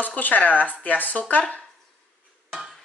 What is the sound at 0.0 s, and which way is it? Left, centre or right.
Speech, left.